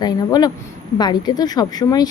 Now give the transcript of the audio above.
তাই না বলো? বাড়িতে তো সবসময়।